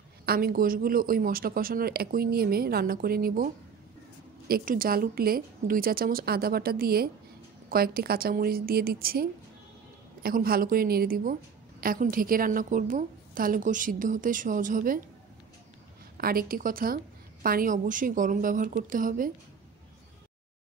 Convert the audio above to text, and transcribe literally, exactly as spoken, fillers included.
আমি গোশগুলো ওই মশলা কষানোর একই নিয়মে রান্না করে নিব। একটু জাল উঠলে দুই চা চামচ আদা বাটা দিয়ে কয়েকটি কাঁচামরিচ দিয়ে দিচ্ছি। এখন ভালো করে নেড়ে দিব। এখন ঢেকে রান্না করব, তাহলে গোশ সিদ্ধ হতে সহজ হবে। আর একটি কথা, পানি অবশ্যই গরম ব্যবহার করতে হবে।